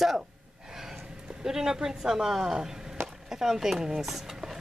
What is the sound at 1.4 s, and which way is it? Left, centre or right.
Speech, centre.